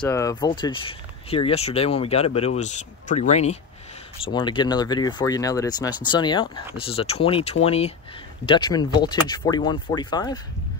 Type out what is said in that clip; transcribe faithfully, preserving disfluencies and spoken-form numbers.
Uh, Voltage here yesterday when we got it, but it was pretty rainy. So I wanted to get another video for you now that it's nice and sunny out. This is a twenty twenty Dutchman Voltage forty-one forty-five.